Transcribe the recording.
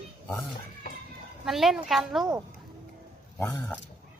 มันเล่นกันลูก